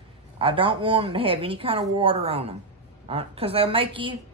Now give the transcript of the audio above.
I don't want them to have any kind of water on them, because they'll make you